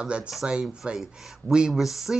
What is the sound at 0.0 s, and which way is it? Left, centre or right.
Speech, centre.